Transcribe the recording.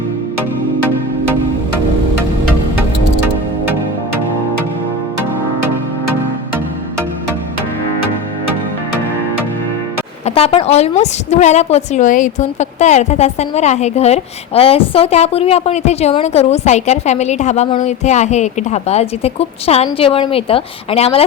आता आपण ऑलमोस्ट धुळ्याला पोचलो आहे. इथून फक्त अर्ध्या तासांवर आहे घर. सो त्यापूर्वी आपण इथे जेवण करू. सायकार फॅमिली ढाबा म्हणून इथे आहे एक ढाबा, जिथे खूप छान जेवण मिळतं आणि आम्हाला.